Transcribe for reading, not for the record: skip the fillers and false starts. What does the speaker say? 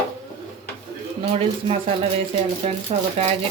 Noodles masala వేసేయాలి friends. ఒక packet.